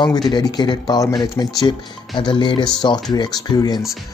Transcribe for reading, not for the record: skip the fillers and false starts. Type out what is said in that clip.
Along with a dedicated power management chip and the latest software experience.